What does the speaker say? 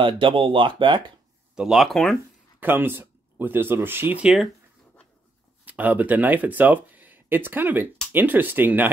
Double lockback. The Lockhorn comes with this little sheath here. But the knife itself, it's kind of an interesting